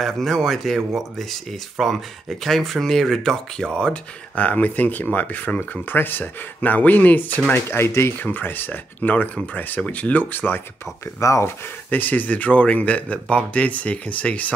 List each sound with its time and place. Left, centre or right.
0.0 s speech: centre
4.4 s speech: left
7.5 s speech: left
8.2 s speech: left
11.1 s speech: left
11.9 s speech: left